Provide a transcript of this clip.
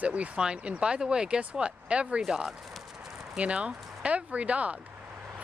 That we find. And by the way, guess what? Every dog, you know, every dog.